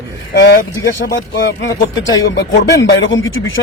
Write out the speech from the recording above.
জিজ্ঞাসাবাদ আপনারা করতে চাই করবেন বা এরকম কিছু বিষয়?